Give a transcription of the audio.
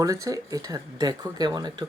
বলেছে এটা দেখো কেমন একটা।